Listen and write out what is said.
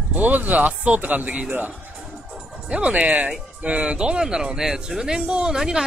子供たちはあっそうって感じで聞いてた。でもね、うん、どうなんだろうね。10年後何が